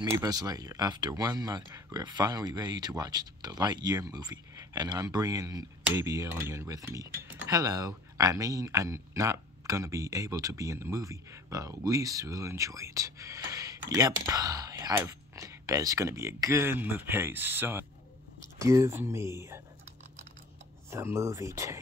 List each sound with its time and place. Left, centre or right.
0.0 s speech: centre
20.9 s speech: centre